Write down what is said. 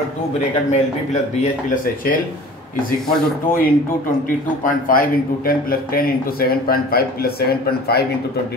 2 bracket में LB plus BH plus HL is equal to 2 into 22.5 into 10 plus 10 into 7.5 plus 7.5 into 20।